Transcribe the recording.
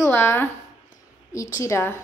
Ir lá e tirar.